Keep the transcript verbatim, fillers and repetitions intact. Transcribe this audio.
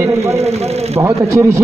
बहुत अच्छी।